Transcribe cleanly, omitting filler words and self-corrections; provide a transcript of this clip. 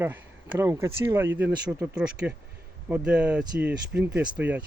Кромка ціла, єдине, що тут трошки, де ці шплінти стоять.